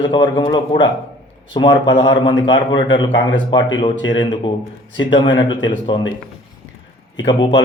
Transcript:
నియోజకవర్గంలో కూడా సుమారు 16 మంది కార్పొరేటర్లు కాంగ్రెస్ పార్టీలో చేరేందుకు సిద్ధమైనట్లు తెలుస్తోంది. ఇక భూపాల్.